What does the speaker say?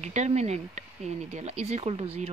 Determinant ಏನಿದೆಯಲ್ಲ, is equal to zero.